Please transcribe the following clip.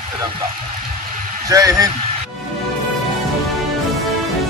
तिरंगा। जय हिंद।